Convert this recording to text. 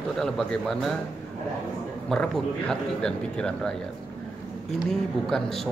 Itu adalah bagaimana merebut hati dan pikiran rakyat. Ini bukan.